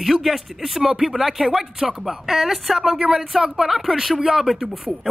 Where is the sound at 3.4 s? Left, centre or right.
Right.